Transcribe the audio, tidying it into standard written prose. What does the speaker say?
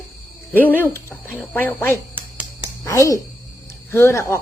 เร็วเร็ว ออกไป ออกไป ออกไป ไป เธอน่ะออก